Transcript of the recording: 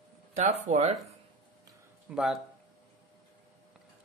Tough work, but